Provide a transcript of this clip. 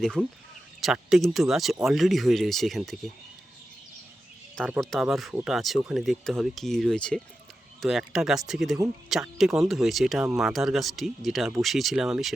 দেখুন চারটে কিন্তু গাছ অলরেডি হয়ে রয়েছে এখান থেকে। তারপর তো আবার ওটা আছে, ওখানে দেখতে হবে কি রয়েছে। তো একটা গাছ থেকে দেখুন চারটে কন্দ হয়েছে। এটা মাদার গাছটি যেটা বসিয়েছিলাম আমি।